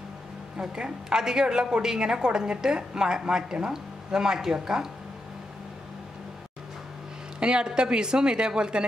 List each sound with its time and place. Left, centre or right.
0.6 s a woman's voice: centre
7.3 s a woman's voice: right